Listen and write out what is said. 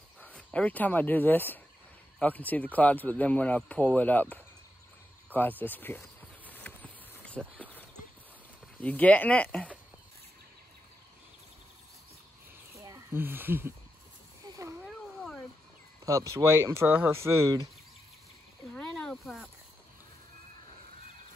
Every time I do this, y'all can see the clouds, but then when I pull it up, the clouds disappear. So, you getting it? Yeah. It's a little hard. Pup's waiting for her food. I know, Pup.